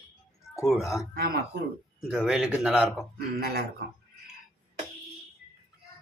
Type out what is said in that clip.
கூழா? ஆமாம், கூழ். இந்த வெயிலுக்கு நல்லாயிருக்கும். ம், நல்லாயிருக்கும்.